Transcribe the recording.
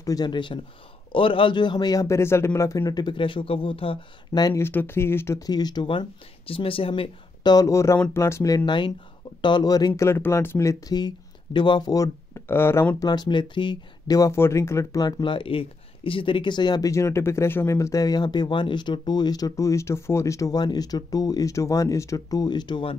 F2 generation। और all जो हमें यहाँ पे रिजल्ट मिला फिनोटिपिक रेशो का वो था 9:3:3:1, जिसमें से हमें टॉल और राउंड प्लांट्स मिले 9, टॉल और रिंकल्ड प्लांट्स मिले 3, डिवार्फ और राउंड प्लांट्स मिले 3, डिवार्फ और रिंकल्ड प्लांट मिला 1। इसी तरीके से यहाँ पे जीनोटिपिक रेशो हमें मिलता है यहाँ पे 1:2:2:4:1:2:1:2:1।